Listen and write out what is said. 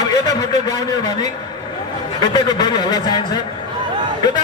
यता फर्केर गाउने हो भने यताको बढी हल्ला चाहिन्छ। यता।